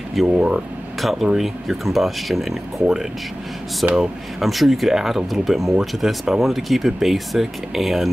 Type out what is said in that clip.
Your cutlery, your combustion, and your cordage. So I'm sure you could add a little bit more to this, but I wanted to keep it basic and